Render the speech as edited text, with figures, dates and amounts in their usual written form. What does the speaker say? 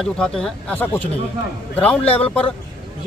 उठाते हैं, ऐसा कुछ नहीं है। ग्राउंड लेवल पर।